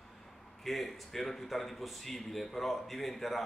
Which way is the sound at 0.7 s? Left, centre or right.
Centre.